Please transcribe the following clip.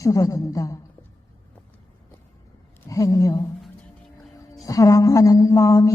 줄어든다. 행여 사랑하는 마음이.